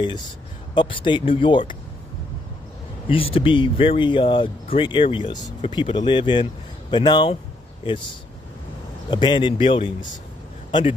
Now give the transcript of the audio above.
Upstate New York. It used to be very great areas for people to live in, but now it's abandoned buildings.